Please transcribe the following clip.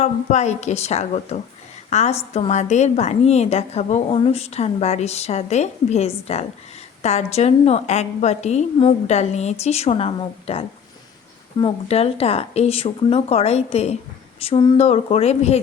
সবাইকে স্বাগত। আজ তোমাদের বানিয়ে দেখাবো অনুষ্ঠান বাড়ির স্বাদে ভেজ ডাল। তার জন্য এক বাটি মুগ ডাল নিয়েছি, সোনা মুগ ডাল। মুগ ডালটা এই শুকনো কড়াইতে সুন্দর করে ভেজে।